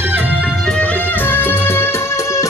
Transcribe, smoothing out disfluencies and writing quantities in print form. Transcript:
(no speech)